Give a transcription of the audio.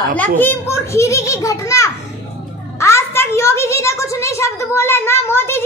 लखीमपुर खीरी की घटना, आज तक योगी जी ने कुछ नहीं शब्द बोला, ना मोदी।